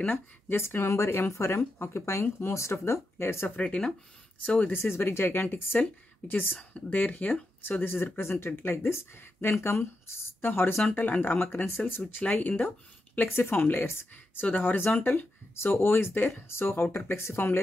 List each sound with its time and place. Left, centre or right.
0.5 s speech: left
1.6 s speech: left
3.4 s speech: left
4.7 s speech: left
6.2 s speech: left
6.7 s speech: left
7.8 s speech: left
11.0 s speech: left
13.3 s speech: left
14.1 s speech: left
15.5 s speech: left